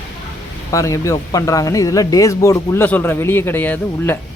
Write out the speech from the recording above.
பாருங்கள் எப்படி ஒர்க் பண்ணுறாங்கன்னு. இதில் டேஸ் போர்டுக்குள்ளே சொல்கிறேன், வெளியே கிடையாது, உள்ளே.